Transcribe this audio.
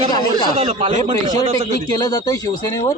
वर्ष झालं, पालकमंत्री हे प्रेशर टेक्निक केलं जातंय शिवसेनेवर.